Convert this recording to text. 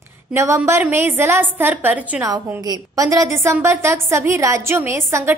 नवंबर में जिला स्तर पर चुनाव होंगे। 15 दिसंबर तक सभी राज्यों में संगठन।